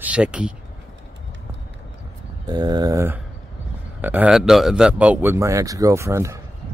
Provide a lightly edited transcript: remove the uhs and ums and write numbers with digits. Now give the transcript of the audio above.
Sekkie. I had that boat with my ex-girlfriend.